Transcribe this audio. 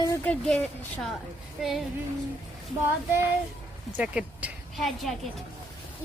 Look at get shot. Bother jacket. Head jacket.